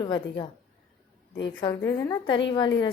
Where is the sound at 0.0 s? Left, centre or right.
Centre.